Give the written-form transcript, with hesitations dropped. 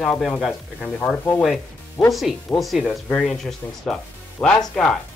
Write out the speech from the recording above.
Alabama guys are going to be hard to pull away. We'll see. We'll see, though. It's very interesting stuff. Last guy.